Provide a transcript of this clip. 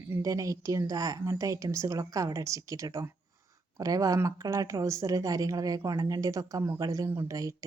എന്റെ നൈറ്റി എന്താ അങ്ങനത്തെ ഐറ്റംസുകളൊക്കെ അവിടെ ചിക്കിയിട്ട് കേട്ടോ. കുറേ മക്കളെ ട്രൗസർ കാര്യങ്ങൾ വേഗം ഉണങ്ങേണ്ടതൊക്കെ മുകളിലും കൊണ്ടുപോയിട്ട്.